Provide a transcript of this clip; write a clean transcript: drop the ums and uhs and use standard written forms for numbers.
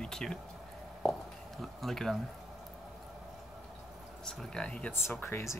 Cute. Look at him. This little guy, he gets so crazy.